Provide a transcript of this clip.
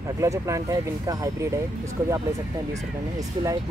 अगला जो प्लांट है विनका हाइब्रिड है, इसको भी आप ले सकते हैं 20 रुपये में। इसकी लाइफ